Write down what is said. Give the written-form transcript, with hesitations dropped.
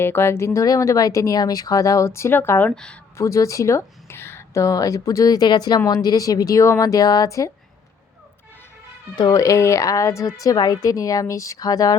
কয়েকদিন ধরে আমাদের বাড়িতে নিরামিষ খাওয়া দাওয়া হচ্ছিলো, কারণ পুজো ছিল। তো এই যে পুজো দিতে গেছিলাম মন্দিরে, সে ভিডিও আমার দেওয়া আছে। তো এই আজ হচ্ছে বাড়িতে নিরামিষ খাওয়া দাওয়া।